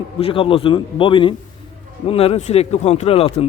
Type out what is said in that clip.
Buji kablosunun, bobinin, bunların sürekli kontrol altında.